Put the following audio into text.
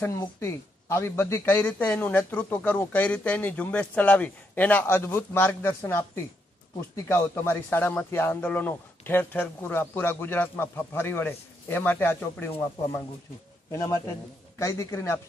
મુક્તિ, આવી બધી કઈ રીતે એનું નેતૃત્વ કરવું, કઈ રીતે એની ઝુંબેશ ચલાવી, એના અદ્ભુત માર્ગદર્શન આપતી પુસ્તિકાઓ તમારી શાળામાંથી આ આંદોલનો ઠેર ઠેર પૂરા ગુજરાતમાં ફરી વળે એ માટે આ ચોપડી હું આપવા માંગુ છું. એના માટે કઈ દીકરીને આપશો?